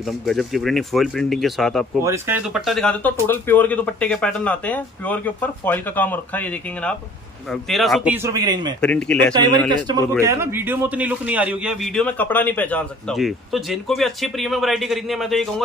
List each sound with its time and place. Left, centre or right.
0.2 s a man's voice: centre
8.8 s a man's voice: centre
9.3 s a man's voice: centre